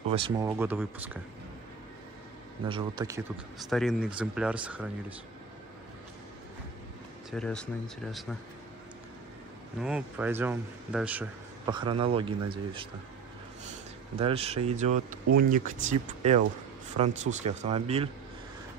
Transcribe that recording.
Восьмого года выпуска. Даже вот такие тут старинные экземпляры сохранились. Интересно, интересно. Ну, пойдем дальше по хронологии, надеюсь, что. Дальше идет Уник Тип L, французский автомобиль.